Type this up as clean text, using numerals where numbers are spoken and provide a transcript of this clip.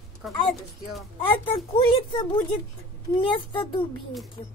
Как ты это сделал? Эта курица будет вместо дубинки.